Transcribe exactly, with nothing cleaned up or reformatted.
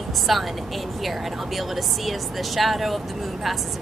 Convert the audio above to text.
sun in here, and I'll be able to see as the shadow of the moon passes.